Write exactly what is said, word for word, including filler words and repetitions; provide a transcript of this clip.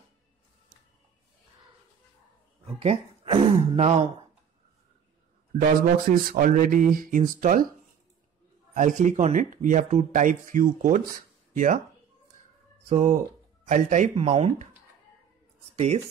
Okay, now DOSBox is already installed. I'll click on it. We have to type few codes here. So I'll type mount space.